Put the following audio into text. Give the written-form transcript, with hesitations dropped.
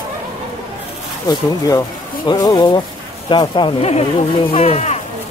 โอ้ยถุงเดียวโอ้ยโอ้ยโอ้ยเจ้าเศร้าเนี่ยลืมลืมลืม